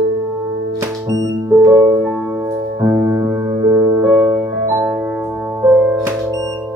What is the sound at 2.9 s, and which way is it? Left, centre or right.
Music, right.